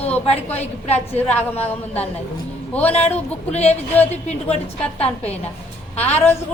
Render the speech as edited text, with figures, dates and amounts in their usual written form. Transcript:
బడికోయి ఇప్పుడు వచ్చి రాగమాగం ఉంది అన్నది. ఓనాడు బుక్కులు ఏవి జ్యోతి పిండి కొట్టించుకొత్తాను పోయినా. ఆ రోజు.